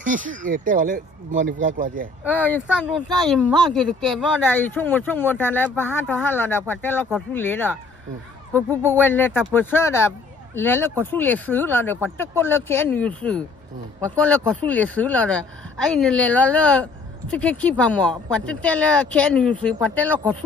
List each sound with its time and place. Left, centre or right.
0.0 s speech: right
2.3 s speech: centre